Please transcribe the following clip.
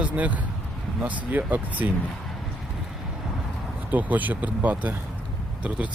З них у нас є акційні. Хто хоче придбати тракторці.